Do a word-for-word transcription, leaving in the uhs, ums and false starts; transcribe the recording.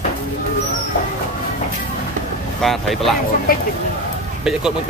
បាទត្រីប្រឡាក់បងបិចគាត់មួយ។